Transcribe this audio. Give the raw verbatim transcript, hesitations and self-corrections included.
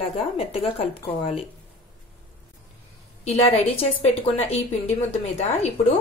లాగా మెత్తగా కలుపుకోవాలి. ఇలా రెడీ చేసి పెట్టుకున్న ఈ పిండి ముద్ద మీద ఇప్పుడు